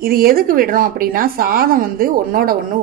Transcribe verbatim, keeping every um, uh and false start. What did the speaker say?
இது எதுக்கு விடுறோம் அப்படின்னா சாதம் வந்து ஒன்றோட ஒன்று.